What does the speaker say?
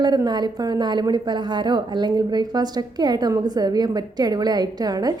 ഒരു 4 മണി പലഹാരമോ അല്ലെങ്കിൽ ബ്രേക്ക്ഫാസ്റ്റ് ഒക്കെ ആയിട്ട് നമുക്ക് സെർവ് ചെയ്യാൻ പറ്റിയ അടിപൊളി ഐറ്റമാണ്.